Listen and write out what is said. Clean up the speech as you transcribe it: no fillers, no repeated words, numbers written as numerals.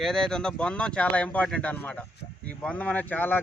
ఏదైతే ఉందో బొందం చాలా ఇంపార్టెంట్ అనమాట. ఈ బొందం అనేది చాలా.